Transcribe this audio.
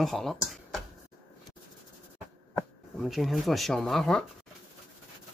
好了，我们今天做小麻花。